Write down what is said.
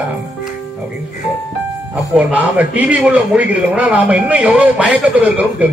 அப்படின்னு சொல்லுவார். அப்போ நாம டிவி உள்ள மூழ்கி இருக்கிறோம்னா நாம இன்னும் எவ்வளவு மயக்கத்துல இருக்கிறோம்.